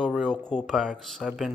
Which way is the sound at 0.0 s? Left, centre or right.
Centre.